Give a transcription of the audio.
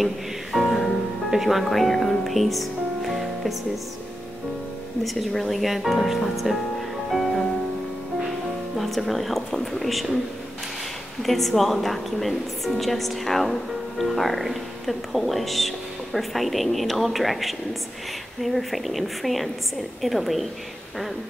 But if you want to go at your own pace, this is really good. There's lots of really helpful information. This wall documents just how hard the Polish were fighting in all directions. They were fighting in France and Italy.